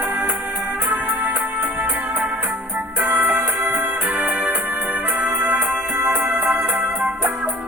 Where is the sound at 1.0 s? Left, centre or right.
Right.